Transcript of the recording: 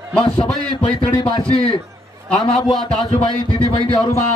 म सबै बैतडीवासी आमा बुवा दाजुभाइ दिदीबहिनीहरूमा।